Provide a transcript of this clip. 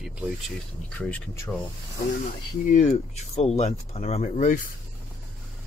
Your Bluetooth and your cruise control. And then that huge full-length panoramic roof.